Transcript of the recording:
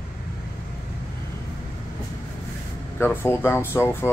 Got a fold down sofa.